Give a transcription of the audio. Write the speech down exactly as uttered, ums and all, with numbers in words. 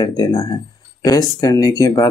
कर देना है। पेस्ट करने के बाद।